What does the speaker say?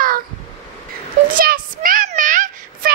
जिसमें मैं।